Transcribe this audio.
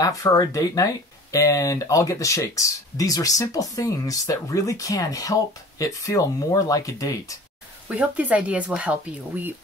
That for our date night, and I'll get the shakes. These are simple things that really can help it feel more like a date. We hope these ideas will help you. We